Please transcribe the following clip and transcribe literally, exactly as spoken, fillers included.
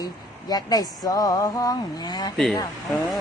อยากได้สอง ติเออ